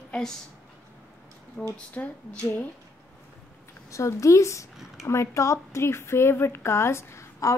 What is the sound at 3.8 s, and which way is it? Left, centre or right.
A woman's voice, left.